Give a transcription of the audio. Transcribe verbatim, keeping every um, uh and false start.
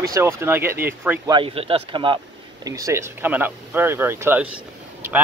Every so often I get the freak wave that does come up. You can see it's coming up very, very close.